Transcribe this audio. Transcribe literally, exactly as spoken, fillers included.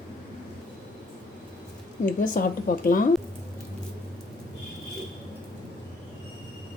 இப்போ சாப்பிட்டு பார்க்கலாம்.